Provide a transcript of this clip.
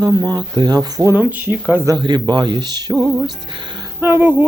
Мати, а фоном Чіка загрібає щось, а вогонь.